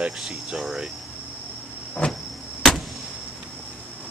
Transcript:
Back seat's alright.